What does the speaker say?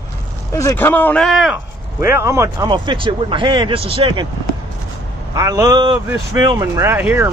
They said, come on now. Well, I'm gonna fix it with my hand just a second. I love this filming right here,